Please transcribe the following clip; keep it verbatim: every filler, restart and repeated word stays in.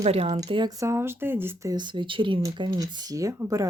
Варіанти, як завжди, дістаю свої чарівні камінці, обираю.